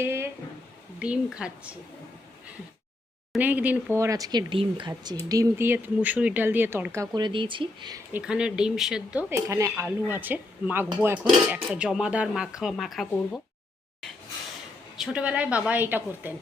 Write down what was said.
ডিম খাচ্ছি অনেক দিন পর, আজকে ডিম খাচ্ছি। ডিম দিয়ে মুসুরির ডাল দিয়ে তড়কা করে দিয়েছি। এখানে ডিম সেদ্ধ, এখানে আলু আছে, মাখবো এখন একটা জমাদার মাখা মাখা করব। ছোটোবেলায় বাবা এটা করতেন।